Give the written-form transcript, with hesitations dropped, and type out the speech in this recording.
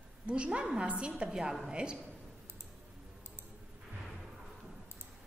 Բուժման մասին տվյալներ։